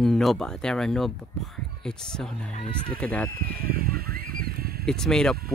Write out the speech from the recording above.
Nova, Terranova Park. It's so nice. Look at that. It's made of